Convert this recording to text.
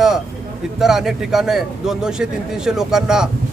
इतर अनेक ठिकाणी 200-200, 300-300 लोकांना.